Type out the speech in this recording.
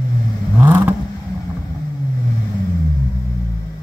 (no speech)